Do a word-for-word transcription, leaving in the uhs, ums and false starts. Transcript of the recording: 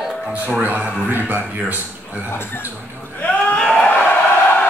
I'm sorry, I have really bad ears. I have a good time.